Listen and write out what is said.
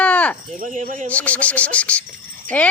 हे बघ, हे बघ, हे बघ, हे बघ, हे बघ. ए.